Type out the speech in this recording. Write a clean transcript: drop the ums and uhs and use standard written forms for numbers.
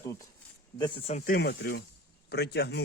Тут 10 сантиметрів притягнув.